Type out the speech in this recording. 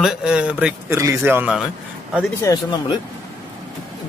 Break release ചെയ്യാവുന്നതാണ്. അതിനുശേഷം നമ്മൾ